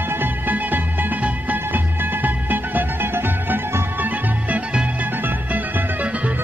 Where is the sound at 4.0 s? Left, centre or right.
Right.